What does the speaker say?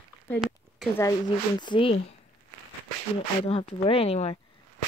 But because as you can see, I don't have to worry anymore.